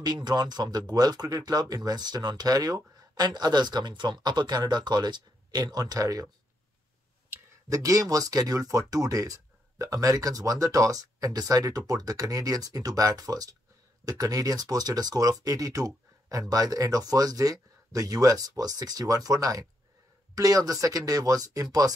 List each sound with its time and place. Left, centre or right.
0.0 s speech: right
7.2 s speech: right